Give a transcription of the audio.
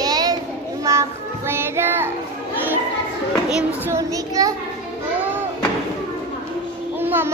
Ես, իմ աղբերը, իմ շունիկը ու մաման։